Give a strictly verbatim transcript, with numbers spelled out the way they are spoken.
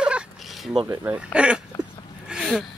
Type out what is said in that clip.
Love it, mate.